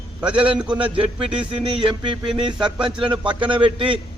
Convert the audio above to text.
ప్రజలు ఎన్నుకున్న జెడ్పీటీసీని, ఎంపీపీని, సర్పంచ్లను పక్కన పెట్టి.